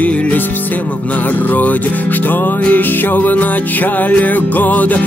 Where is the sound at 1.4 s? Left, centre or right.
Left.